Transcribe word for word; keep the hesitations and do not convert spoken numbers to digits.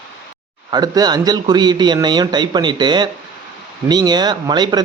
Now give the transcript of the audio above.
அடுத்து அஞ்சல் குறியீட்டு எண்ணையும் டைப் பண்ணிவிட்டு நீங்கள் மலை.